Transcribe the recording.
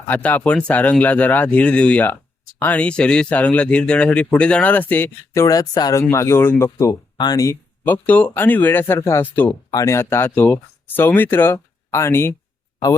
आता आपण सारंगला जरा धीर देऊया. आणि शरीर सारंगला धीर देण्यासाठी पुढे जाणार असते, तेवढ्यात सारंग मागे वळून बघतो आणि बघतो आणि वेड्यासारखा हसतो. आणि आता तो सौमित्र आणि.